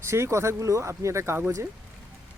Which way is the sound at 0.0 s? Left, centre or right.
Right.